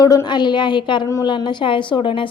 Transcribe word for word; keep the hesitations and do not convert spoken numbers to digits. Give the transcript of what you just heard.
सोडून आलेले आहे, कारण मुलांना शाळेत सोडवण्यास.